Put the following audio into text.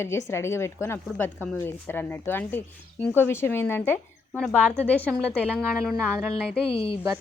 చేసి రెడీగా పెట్టుకొని అప్పుడు బతుకమ్మ పేరుస్తారు అన్నట్టు. అంటే ఇంకో విషయం ఏంటంటే మన భారతదేశంలో తెలంగాణలో ఉన్న ఆంధ్రాలో అయితే ఈ.